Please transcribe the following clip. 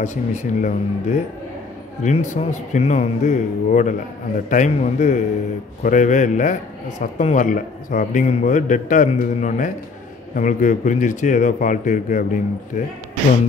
Washing மிஷினில் வந்து ரின்ஸும் ஸ்பின்னும் வந்து ஓடலை. அந்த டைம் வந்து குறையவே இல்லை, சத்தம் வரல. ஸோ அப்படிங்கும்போது டெட்டாக இருந்ததுன்னொடனே நம்மளுக்கு புரிஞ்சிருச்சு ஏதோ ஃபால்ட்டு இருக்குது அப்படின்ட்டு. ஸோ.